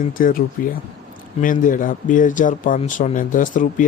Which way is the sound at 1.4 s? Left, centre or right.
Left.